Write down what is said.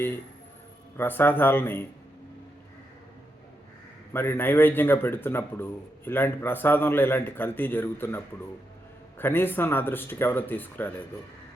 ప్రసాదాలని మరి నైవేద్యంగా పెడుతున్నప్పుడు, ఇలాంటి ప్రసాదంలో ఇలాంటి కల్తీ జరుగుతున్నప్పుడు కనీసం నా దృష్టికి ఎవరో తీసుకురాలేదు.